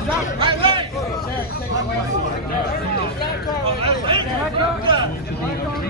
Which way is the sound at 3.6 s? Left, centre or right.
Centre.